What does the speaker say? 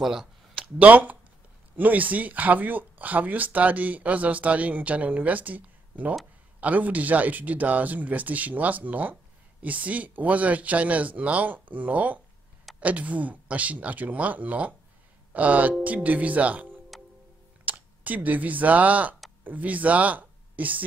Voilà. Donc, nous ici, have you studied other studying in China University? Non. Avez-vous déjà étudié dans une université chinoise? Non. Ici, was China now? Non. Êtes-vous en Chine actuellement? Non. Type de visa. Type de visa. Visa ici.